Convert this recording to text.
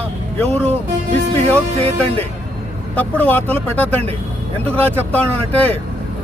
ఎవరు మిస్బిహేవ్ చేయొద్దండి, తప్పుడు వార్తలు పెట్టద్దండి. ఎందుకు రా చెప్తానంటే,